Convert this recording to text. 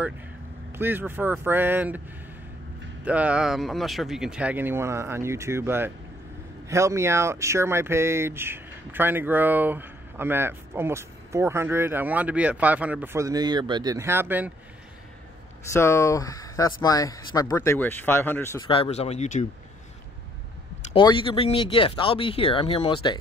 Please refer a friend. I'm not sure if you can tag anyone on YouTube, but help me out. Share my page. I'm trying to grow. I'm at almost 400. I wanted to be at 500 before the new year, but it didn't happen. So that's my birthday wish, 500 subscribers on my YouTube. Or you can bring me a gift. I'll be here. I'm here most days.